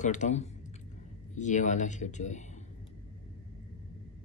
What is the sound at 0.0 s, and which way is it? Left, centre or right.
Speech, left.